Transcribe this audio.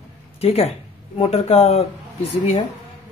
ठीक है। मोटर का पीसीबी है।